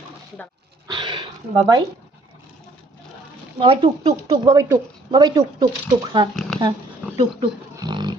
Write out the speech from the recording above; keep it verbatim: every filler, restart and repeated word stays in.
বাবাই বাবাই টুক টুক টুক, বাবাই টুক, বাবাই টুক টুক টুক, হ্যাঁ হ্যাঁ, টুক টুক।